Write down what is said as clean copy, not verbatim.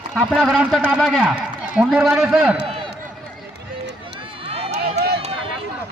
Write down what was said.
आपल्या ग्राउंडचा ताबा घ्या. उंदीरवाडे सर.